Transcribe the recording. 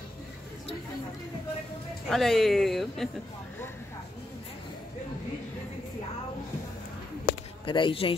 Olha aí. Peraí, gente.